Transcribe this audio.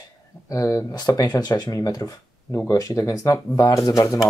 156 mm długości, tak więc no bardzo, bardzo mało.